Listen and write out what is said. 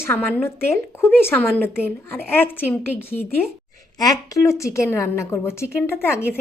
সামান্য তেল, খুবই সামান্য তেল আর এক চিমটে ঘি দিয়ে 1 কিলো চিকেন রান্না করব। চিকেনটাতে আগে।